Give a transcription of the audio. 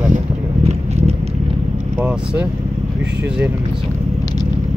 Километрге. Баасы 350 000 сом.